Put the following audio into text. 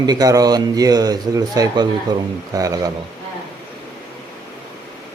बी करावं आणि जे सगळं स्वयंपाक बी करून खायला घालावं. हा.